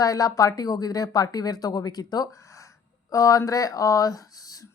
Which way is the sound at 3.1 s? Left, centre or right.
Left.